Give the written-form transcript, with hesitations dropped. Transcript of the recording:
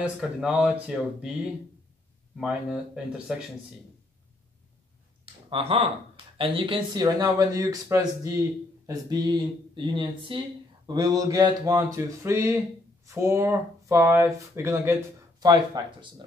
Cardinality of B minus intersection C. And you can see right now when you express D as B union C, we will get 1, 2, 3, 4, 5. We're gonna get 5 factors in a